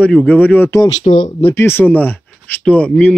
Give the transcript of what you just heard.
Говорю о том, что написано, что